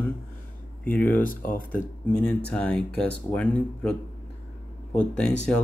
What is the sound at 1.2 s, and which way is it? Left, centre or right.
Speech, left.